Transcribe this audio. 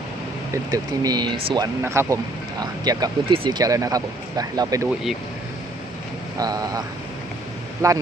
เป็นตึกที่มีสวนนะครับผมเกี่ยวกับพื้นที่สีเขียวเลยนะครับผมไปเราไปดูอีก ด้าน